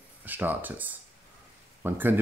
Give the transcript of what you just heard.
Staates. Man könnte